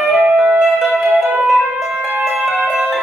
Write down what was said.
(no speech)